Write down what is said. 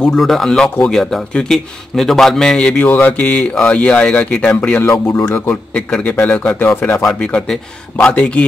Boot loader unlock हो गया था, क्योंकि नहीं तो बाद में ये भी होगा कि ये आएगा कि temporary unlock boot loader को टिक करके पहले करते और फिर FRP करते, बात एक ही।